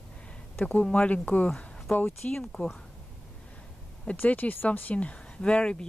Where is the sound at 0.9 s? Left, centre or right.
Left.